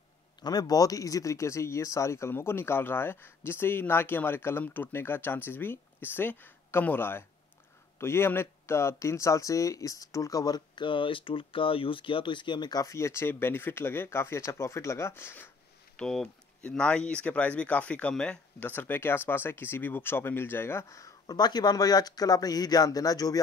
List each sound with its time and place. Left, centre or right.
0.4 s speech: left
12.4 s speech: left
12.8 s speech: left
16.0 s speech: centre
18.6 s speech: left
21.3 s speech: left